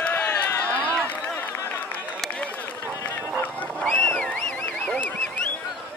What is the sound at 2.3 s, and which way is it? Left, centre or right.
Run, left.